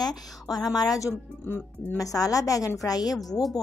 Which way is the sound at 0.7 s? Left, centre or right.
Left.